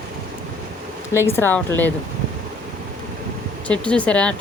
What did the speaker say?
లెగిసి రావట్లేదు. చెట్టు చూసారా?